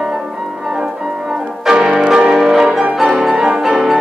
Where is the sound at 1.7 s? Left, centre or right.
Centre.